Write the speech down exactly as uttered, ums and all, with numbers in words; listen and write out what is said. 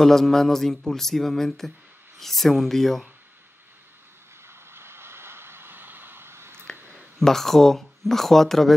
Las manos impulsivamente y se hundió. Bajó, bajó a través.